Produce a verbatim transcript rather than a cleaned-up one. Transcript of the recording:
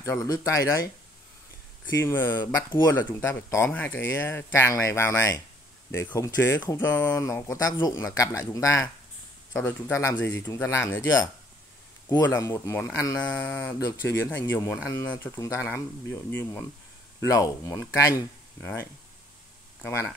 Cho là đứt tay đấy. Khi mà bắt cua là chúng ta phải tóm hai cái càng này vào này để khống chế, không cho nó có tác dụng là cặp lại chúng ta. Sau đó chúng ta làm gì thì chúng ta làm, nhớ chưa? Cua là một món ăn được chế biến thành nhiều món ăn cho chúng ta lắm, ví dụ như món lẩu, món canh đấy các bạn ạ.